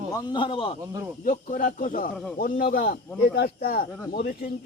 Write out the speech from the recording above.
গন্ধর্ব যক্ষ রাক্ষস পন্নগা এতাস্তা মবিষিঞ্চ।